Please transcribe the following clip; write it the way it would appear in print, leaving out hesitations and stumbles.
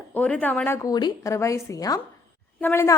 ഒരു തവണ കൂടി റിവൈസ് ചെയ്യാം. നമ്മളിന്ന്.